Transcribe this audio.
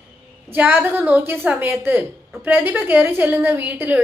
ജാതകം നോക്കിയ സമയത്ത് പ്രതിഭ കയറി ചെല്ലുന്ന വീട്ടിലുള്ള